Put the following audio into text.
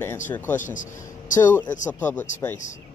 To answer your questions. Two, it's a public space.